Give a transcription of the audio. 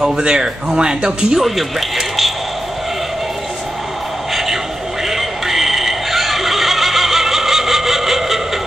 Over there. Oh man, can you hold your breath? You will be.